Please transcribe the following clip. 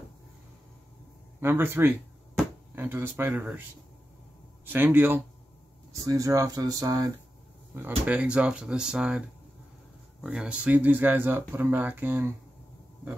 Number 3, Enter the Spider-Verse. Same deal. Sleeves are off to the side. We got bags off to this side. We're going to sleeve these guys up, put them back in. The